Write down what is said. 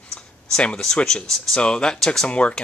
Same with the switches. So that took some work.